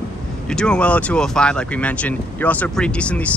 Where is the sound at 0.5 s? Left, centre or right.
Centre.